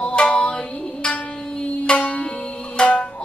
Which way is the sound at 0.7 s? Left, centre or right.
Left.